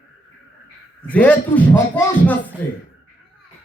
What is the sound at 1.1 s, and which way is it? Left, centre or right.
A man's voice, centre.